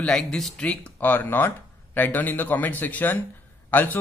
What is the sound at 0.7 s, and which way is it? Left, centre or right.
Speech, centre.